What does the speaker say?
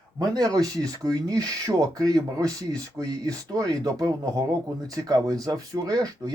Мене російською ніщо, крім російської історії, до певного року не цікавить. За всю решту.